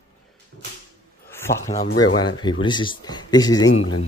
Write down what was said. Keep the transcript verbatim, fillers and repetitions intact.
Fucking unreal, isn't it, people? This is, this is England.